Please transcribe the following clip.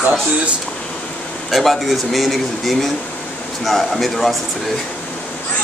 Boxes. Everybody thinks it's a million niggas a demon. It's not. I made the roster today.